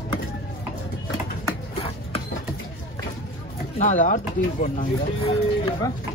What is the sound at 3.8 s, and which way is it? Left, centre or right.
Speech, left.